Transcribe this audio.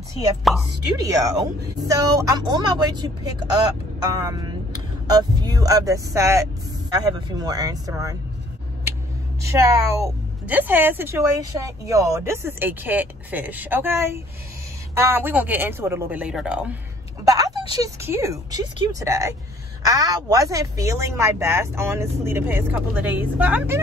TFB Studio. So I'm on my way to pick up a few of the sets. I have a few more errands to run. Child, this hair situation, y'all, this is a catfish, okay? We're gonna get into it a little bit later though. But I think she's cute. She's cute today. I wasn't feeling my best, honestly, the past couple of days, but I'm in